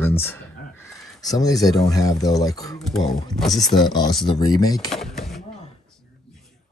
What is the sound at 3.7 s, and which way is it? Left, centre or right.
Speech, centre.